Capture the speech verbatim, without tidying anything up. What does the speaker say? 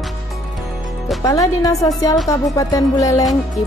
Kepala Dinas Sosial Kabupaten Buleleng,